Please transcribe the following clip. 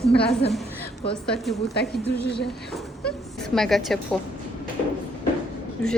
Tym razem, bo ostatnio był taki duży, że jest mega ciepło. Już.